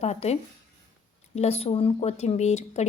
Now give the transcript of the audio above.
पाहतोय. लसूण, कोथिंबीर, कढी.